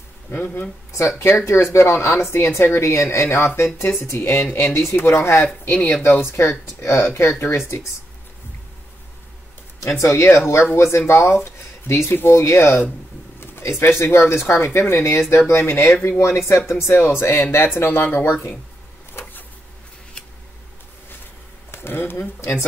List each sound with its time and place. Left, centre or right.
0.3 s speech: left
1.3 s speech: left
3.3 s speech: left
4.0 s speech: left
4.7 s speech: left
5.4 s speech: left
6.0 s speech: left
6.8 s speech: left
7.2 s speech: left
9.8 s speech: left
16.2 s speech: left
17.7 s speech: left
21.6 s speech: left
22.4 s speech: left